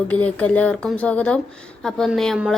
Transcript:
ബ്ലോഗിലേക്ക് എല്ലാവർക്കും സ്വാഗതം. അപ്പോൾ ഇന്ന് നമ്മൾ